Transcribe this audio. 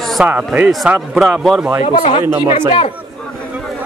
7 है, 7 बराबर भएको छ है नम्बर चाहिँ।